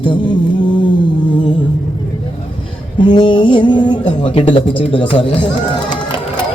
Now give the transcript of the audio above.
നീ കിട്ടില്ല, പിച്ച് കിട്ടില്ല, സോറി.